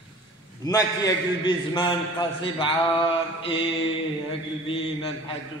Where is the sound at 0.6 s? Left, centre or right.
Centre.